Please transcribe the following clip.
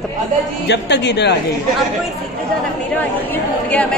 जब तक इधर आ जाइए। आपको एक सीक्रेट जाना, मेरा हील टूट गया, मैं।